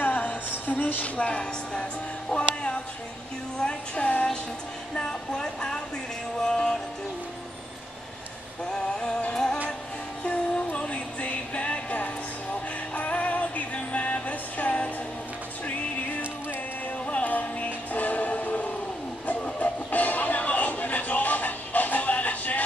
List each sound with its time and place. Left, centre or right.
0.0 s music: left
1.0 s a woman's voice: left
4.9 s music: centre
8.7 s music: centre
17.0 s music: left